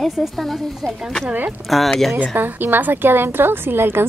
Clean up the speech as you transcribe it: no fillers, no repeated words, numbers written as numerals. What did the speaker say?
Es esta, no sé si se alcanza a ver. Ah, ya, ya. Esta. Y más aquí adentro, si la alcanza.